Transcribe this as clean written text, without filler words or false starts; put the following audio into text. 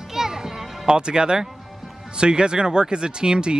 All together? So you guys are gonna work as a team to